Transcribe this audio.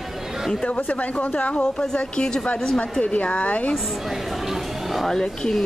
Então você vai encontrar roupas aqui de vários materiais. Olha que